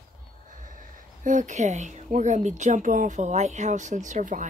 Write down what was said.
Okay, we're gonna be jumping off a lighthouse and survive.